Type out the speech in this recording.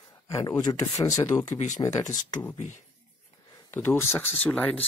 And वो जो difference है दो के बीच में, that is 2b। तो दो सक्सेसिव लाइन्स।